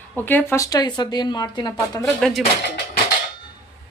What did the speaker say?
Okay, first ಈ ಸದ್ಯ ಏನು ಮಾಡ್ತೀನಪ್ಪ ಅಂತಂದ್ರೆ ಗಂಜಿ ಮಾಡ್ತೀನಿ.